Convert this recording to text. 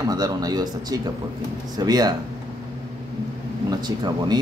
Mandar una ayuda a esta chica porque se veía una chica bonita.